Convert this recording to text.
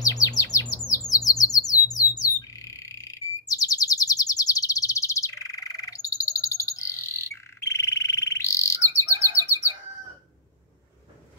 (no speech)